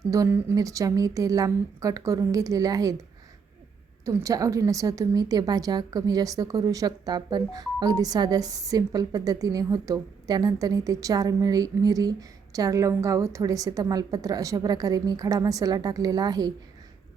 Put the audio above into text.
2 मिरच्या मी इथे लांब कट करून घेतलेल्या आहेत. तुमच्या आवडीनुसार तुम्ही ते भाज्या कमी जास्त करू शकता, पण अगदी साध्या सिंपल पद्धतीने होतो. त्यानंतर इथे 4 मिरी, 4 लवंगा व थोडेसे तमालपत्र अशा प्रकारे मी खडा मसाला टाकलेला आहे.